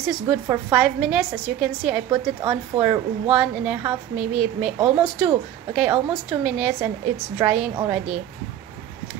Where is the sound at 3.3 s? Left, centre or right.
Centre.